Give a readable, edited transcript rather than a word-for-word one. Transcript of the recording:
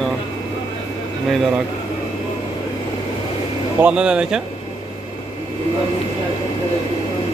Maydaroq. Bular nedan ekan?